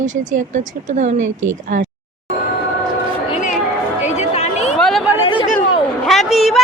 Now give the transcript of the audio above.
এসেছি একটা ছোট্ট ধরনের কেক। আর এই যে তানি। বলো বলো, হ্যাপি।